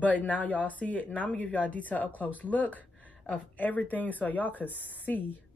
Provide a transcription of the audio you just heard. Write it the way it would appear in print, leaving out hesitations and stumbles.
But now y'all see it. Now I'm gonna give y'all a detailed up close look of everything so y'all could see.